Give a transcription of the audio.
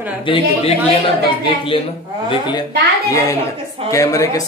देख लेना, बस देख लेना, देख लिया। ये है कैमरे के।